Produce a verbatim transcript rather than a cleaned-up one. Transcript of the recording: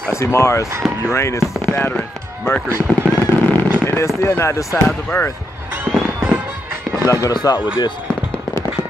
I see Mars, Uranus, Saturn, Mercury, and they're still not the size of Earth. I'm not gonna stop with this.